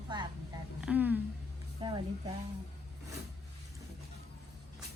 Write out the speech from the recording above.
ฝากกัน อืม สวัสดีจ้า